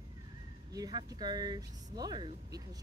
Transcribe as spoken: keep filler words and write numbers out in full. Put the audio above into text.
You have to go slow because